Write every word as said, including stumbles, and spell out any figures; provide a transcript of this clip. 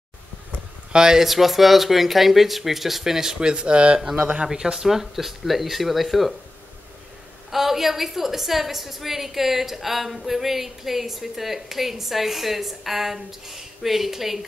Hi, it's Rothwells. We're in Cambridge. We've just finished with uh, another happy customer. Just let you see what they thought. Oh yeah, we thought the service was really good. Um, we're really pleased with the clean sofas and really clean.